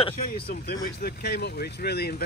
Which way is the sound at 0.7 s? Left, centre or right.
Left.